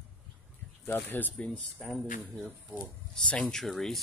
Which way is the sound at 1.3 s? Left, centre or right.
Centre.